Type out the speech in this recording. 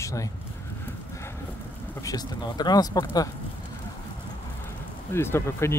Общественного транспорта. Здесь только